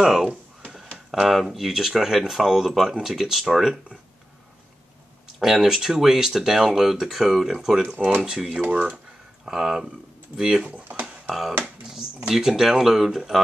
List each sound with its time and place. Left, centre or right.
0.0 s speech: centre
5.4 s speech: centre
7.9 s speech: right
8.3 s speech: centre
8.6 s speech: right
8.9 s a sound: centre
10.3 s speech: centre
10.6 s speech: right
11.2 s speech: centre